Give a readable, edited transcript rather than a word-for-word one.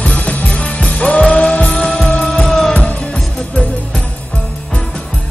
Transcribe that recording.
Oh, kiss me, baby.